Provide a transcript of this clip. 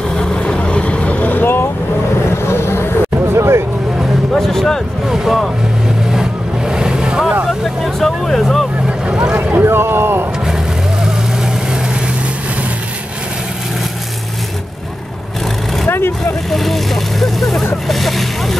No. Może być. Będzie szedł, kurwa. A Piotrek nie żałuje, zobacz. Jo. Ten im trochę podróżno.